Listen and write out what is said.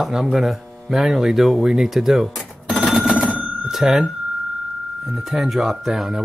And I'm going to manually do what we need to do. The 10 and the 10 drop down. Now